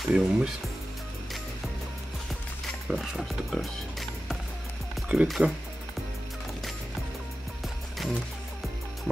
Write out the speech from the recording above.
Дивимось. Перша ось така ось відкритка.